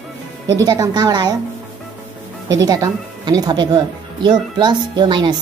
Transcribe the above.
यो दुईटा टर्म कहाँबाट आयो? यो दुईटा टर्म हामीले थपेको, यो प्लस यो माइनस।